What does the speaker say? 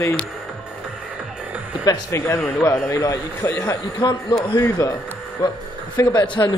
The best thing ever in the world. I mean, like, you can't not hoover. Well, I think I better turn the